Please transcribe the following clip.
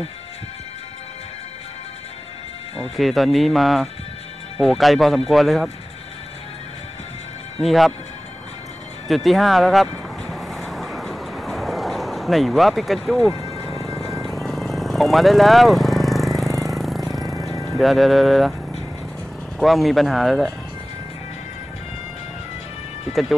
โอเคตอนนี้มา โหไกลพอสมควรเลยครับ นี่ครับ จุดที่5แล้วครับ ไหนวะปิกาจู ออกมาได้แล้ว เดี๋ยว ก็ว่ามีปัญหาแล้วแหละ ปิกาจู